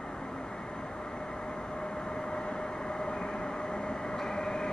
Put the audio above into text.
(no speech)